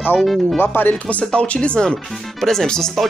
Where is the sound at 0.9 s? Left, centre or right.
Left.